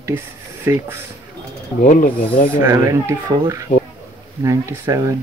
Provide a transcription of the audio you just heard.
6 बोल, घबरा क्यों? 74 97।